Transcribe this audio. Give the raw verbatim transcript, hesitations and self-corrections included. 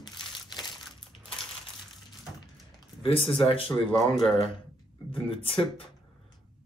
This is actually longer than the tip.